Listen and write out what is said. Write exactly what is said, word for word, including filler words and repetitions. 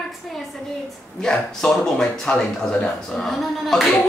Experience to do it. Yeah, so what about my talent as a dancer? No, no, no, no. Okay. You